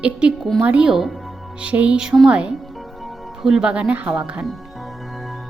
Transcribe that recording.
একটি কুমারীও সেই সময় ফুলবাগানে হাওয়া খান।